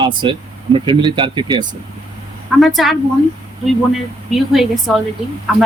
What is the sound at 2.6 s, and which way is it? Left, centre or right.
Speech, centre.